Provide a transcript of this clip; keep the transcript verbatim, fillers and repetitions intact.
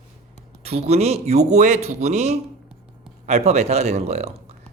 두 근이 요거의 두 근이 알파 베타가 되는 거예요.